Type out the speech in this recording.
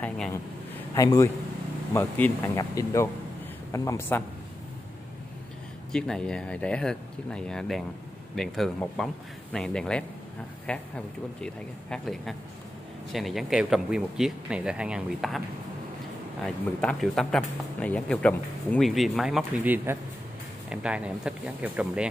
2020 Merkin hàng nhập Indo, bánh mâm xanh. Chiếc này rẻ hơn, chiếc này đèn thường một bóng, này đèn led khác ha, cô chú anh chị thấy cái khác liền ha. Xe này dán keo trùm nguyên một chiếc, này là 2018, 18 triệu 800. Này dán keo trùm cũng nguyên riêng, máy móc nguyên riêng hết. Em trai này em thích dán keo trùm đen.